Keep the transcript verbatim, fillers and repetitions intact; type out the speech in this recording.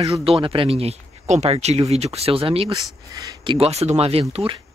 Ajudona pra mim aí. Compartilhe o vídeo com seus amigos que gostam de uma aventura.